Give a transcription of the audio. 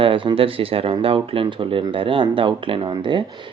Sundar C sir வந்து outline சொல்லியிருந்தார். அந்த அவுட்லைனை வந்து